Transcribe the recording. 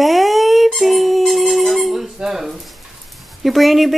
Baby. Don't lose those. Your brand new